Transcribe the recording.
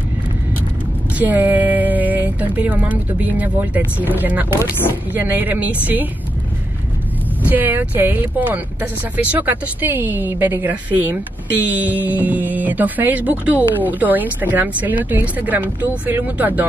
Και τον πήρε η μαμά μου και τον πήγε μια βόλτα έτσι λίγο για να ηρεμήσει. Και οκ, λοιπόν, θα σας αφήσω κάτω στην περιγραφή το Facebook του, το Instagram, τη σελίδα του Instagram του φίλου μου του Αντώνη.